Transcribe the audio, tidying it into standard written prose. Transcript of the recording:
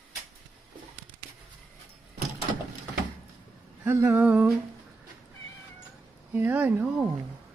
Hello. Yeah, I know.